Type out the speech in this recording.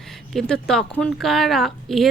কিন্তু তখনকার ইয়ে।